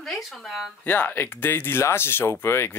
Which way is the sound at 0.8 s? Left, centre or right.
Left.